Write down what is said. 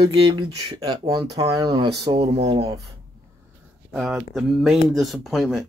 Gauge at one time, and I sold them all off. The main disappointment.